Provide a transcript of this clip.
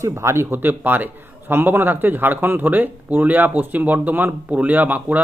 ভারী হতে পারে। সম্ভাবনা থাকছে ঝাড়খণ্ড ধরে পুরুলিয়া, পশ্চিম বর্ধমান, পুরুলিয়া, বাঁকুড়া।